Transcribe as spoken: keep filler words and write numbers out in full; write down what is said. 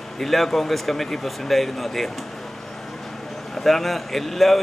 ജില്ലാ കോൺഗ്രസ് കമ്മിറ്റി പ്രസിഡന്റായിരുന്നു അദ്ദേഹം. അതാണ് എല്ലാവരും.